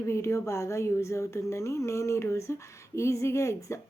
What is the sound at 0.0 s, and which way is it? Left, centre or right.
Speech, left.